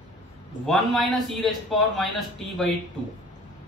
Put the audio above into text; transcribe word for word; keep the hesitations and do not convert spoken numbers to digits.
One minus e raise power minus t by two.